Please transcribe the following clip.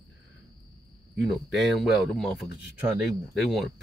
You know damn well the motherfuckers just trying, they want to